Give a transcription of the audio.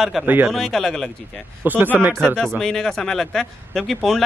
करना, दोनों एक अलग अलग चीजें हैं। तो उसमें 8 से 10 महीने का समय लगता है, जबकि पॉन्ड।